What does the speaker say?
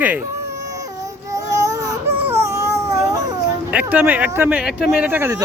একটা মেয়ের টাকা দিতে।